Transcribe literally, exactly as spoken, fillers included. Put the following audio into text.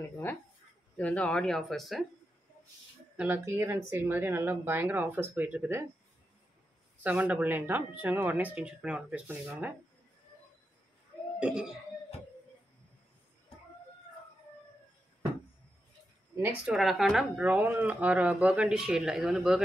பண்ணிக்கோங்க. இது வந்து ஆடி ஆஃபர்ஸு, நல்லா கிளியரன்ஸ் சேல் மாதிரி நல்லா பயங்கர ஆஃபர்ஸ் போயிட்டுருக்குது. Seven double nine தான். பிடிச்சவங்க உடனே ஸ்க்ரீன்ஷாட் பண்ணி ஆர்டர் ப்ளேஸ் பண்ணிக்கோங்க. நெக்ஸ்ட் ஒரு அழகான ப்ரௌன் ஒரு பர்கண்டி ஷேடில், இது வந்து பர்கண்டி.